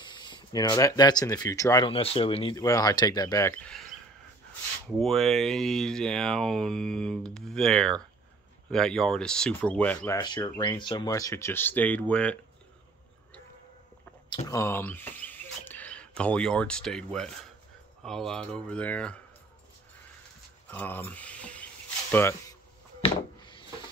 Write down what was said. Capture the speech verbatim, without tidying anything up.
You know, that that's in the future. I don't necessarily need, well, I take that back. Way down there. That yard is super wet. Last year it rained so much it just stayed wet. Um, the whole yard stayed wet. All out over there. Um, but